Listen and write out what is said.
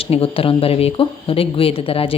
ಪ್ರಶ್ನೆಗೆ ಉತ್ತರವನ್ನು ಬರಬೇಕು. ಋಗ್ವೇದದ ರಾಜ.